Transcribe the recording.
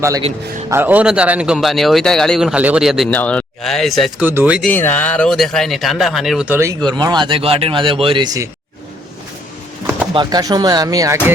লাগিন। আর ও না তারানি কোম্পানি, ওইটা গাড়ি গুন খালি করিয়া দিন না। গাইস, আজকে 2 দিন আর ও দেখায়নি ঠান্ডা পানির বোতল, এই গরমের মাঝে গুয়াহাটির মাঝে বই রয়েছি। বাক্কা সময় আমি আগে।